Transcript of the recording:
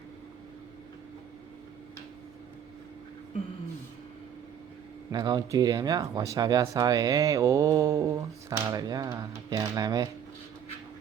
နှစ်ကောင်ကျွေးတယ်ဗျာ။ဟိုရှာပြစားတယ်။အိုးစားတယ်ဗျာ။ပြန်လန်ပဲ။